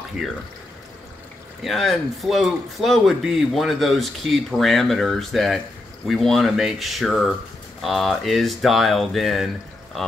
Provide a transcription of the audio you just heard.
Here. Yeah, and flow would be one of those key parameters that we want to make sure is dialed in.